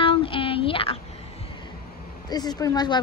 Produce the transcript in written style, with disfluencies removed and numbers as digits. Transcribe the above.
And yeah, this is pretty much what